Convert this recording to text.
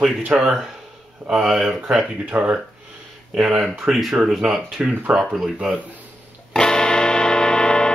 Play guitar. I have a crappy guitar, and I'm pretty sure it is not tuned properly, but.